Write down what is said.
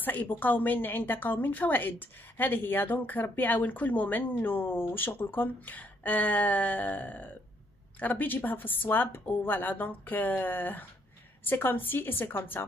مصائب قوم عند قوم فوائد. هذه هي. Donc ربي يعاون كل مؤمن، وش نقول لكم، ربي يجيبها في الصواب. و voilà، donc c'est comme ci et c'est comme ça.